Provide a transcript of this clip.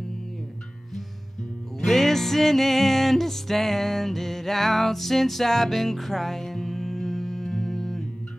You're listening to stand it out since I've been crying.